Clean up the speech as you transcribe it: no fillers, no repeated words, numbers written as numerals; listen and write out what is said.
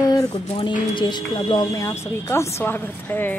Good morning, जय Shukla blog में आप सभी का स्वागत है।